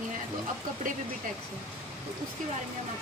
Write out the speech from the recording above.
है, तो अब कपड़े पे भी टैक्स है, तो उसके बारे में हम।